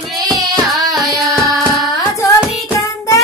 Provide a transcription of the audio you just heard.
में आया। झोली।